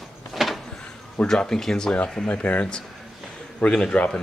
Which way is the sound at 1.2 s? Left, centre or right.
Centre.